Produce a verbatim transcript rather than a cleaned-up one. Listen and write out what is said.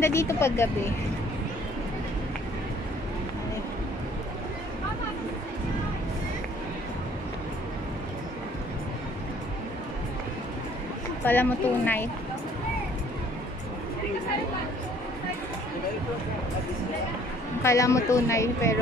Na dito pag gabi. Kala mo tunay. Kala mo tunay pero